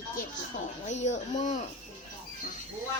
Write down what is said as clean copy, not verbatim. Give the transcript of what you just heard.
เก็บของไว้เยอะมาก